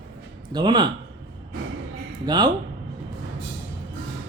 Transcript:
গাবা না? গাও।